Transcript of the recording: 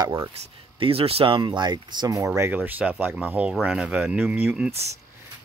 Works. These are some more regular stuff, like my whole run of New Mutants.